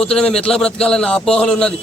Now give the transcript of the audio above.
మేము ఎట్లా బ్రతకాలన్న అపోహలు ఉన్నది.